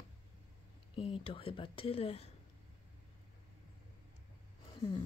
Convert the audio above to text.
I to chyba tyle.